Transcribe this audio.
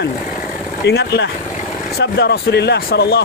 Ingatlah sabda Rasulullah sallallahu